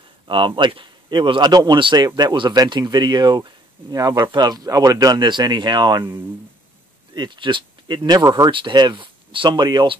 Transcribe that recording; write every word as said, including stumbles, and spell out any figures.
Um, like, it was, I don't want to say that was a venting video. You know, but I would have done this anyhow, and it's just, it never hurts to have somebody else.